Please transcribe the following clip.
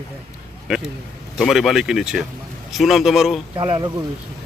તમારી માલિકીની છે. શું નામ તમારું? ચાલા રઘુવીર.